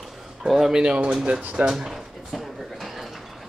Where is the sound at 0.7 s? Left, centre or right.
Right.